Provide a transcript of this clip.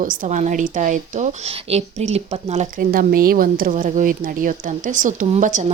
ಉತ್ಸವ ನಡೀತಾ ಇತ್ತು. ಏಪ್ರಿಲ್ 24ರಿಂದ ಮೇ 1ರವರೆಗೂ ಇದು ನಡೆಯುತ್ತಂತೆ. ಸೊ ತುಂಬ ಚೆನ್ನಾಗಿ.